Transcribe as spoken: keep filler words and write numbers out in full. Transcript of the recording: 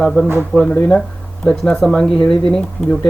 Carbon ಗುಂಪುಗಳ ನಡುವಿನ ರಚನಾ ಸಮಾಂಗಿ ಹೇಳಿದ್ದೀನಿ. ಬ್ಯೂಟೇನ್.